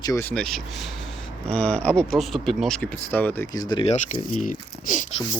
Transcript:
Ось нижче. Або просто під ножки підставити якісь дерев'яшки і щоб